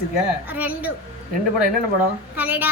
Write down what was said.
இருக்க? ரெண்டு. ரெண்டு படம். என்னென்ன படம்? கன்னடா.